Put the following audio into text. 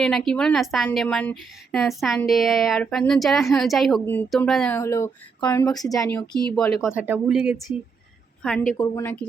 না কি বলে না, সানডে আর যারা যাই হোক, তোমরা হলো কমেন্ট বক্সে জানিও কী বলে কথাটা, ভুলে গেছি। ফান্ডে করবো না কি।